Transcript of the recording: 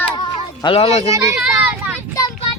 હાલો હાલો, જલ્દી.